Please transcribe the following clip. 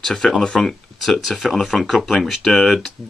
To fit on the front coupling, which